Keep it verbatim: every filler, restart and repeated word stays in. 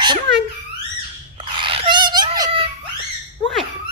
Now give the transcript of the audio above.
Come on. What?